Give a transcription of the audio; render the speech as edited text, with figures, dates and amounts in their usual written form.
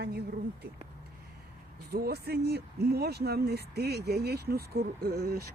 Ґрунти. З осені можна внести яєчну.